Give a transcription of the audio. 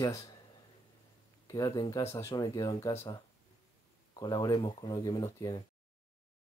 Quédate en casa, yo me quedo en casa. Colaboremos con los que menos tienen.